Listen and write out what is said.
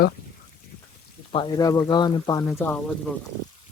पायऱ्या बघा आणि पाण्याचा आवाज बघा.